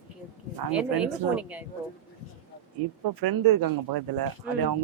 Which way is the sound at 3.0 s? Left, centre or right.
Right.